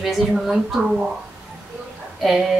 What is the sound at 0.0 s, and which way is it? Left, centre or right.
A woman's voice, centre.